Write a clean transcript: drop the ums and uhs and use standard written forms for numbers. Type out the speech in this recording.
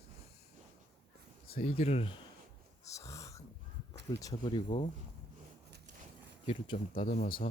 그래서 이 길을 싹 풀을 쳐버리고 길을 좀 다듬어서.